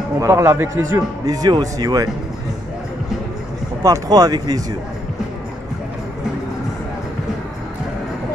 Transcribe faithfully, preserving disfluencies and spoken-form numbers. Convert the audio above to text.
Voilà. On parle avec les yeux. Les yeux aussi, ouais. On parle trop avec les yeux.